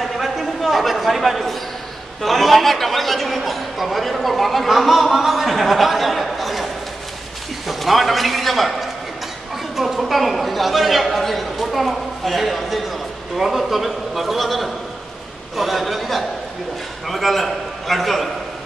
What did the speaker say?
તે બાજુથી મૂકો, તમારી બાજુ. મામા, તમારી બાજુ મૂકો. તમારી એટલે કોણ? મામા. મામા, મામા. મામા, તમે નીકળી જાઓ બહાર. પોતાનો પોતાનો તો વાંધો તમે. તમે કાલે કાઢજો.